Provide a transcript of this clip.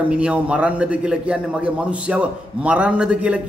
මිනිහව මරන්නද කියලා කියන්නේ මගේ මිනිස්සයව මරන්නද කියලා.